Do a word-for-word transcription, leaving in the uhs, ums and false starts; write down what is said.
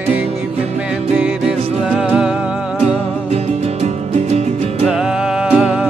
Thing you can mandate is love. Love.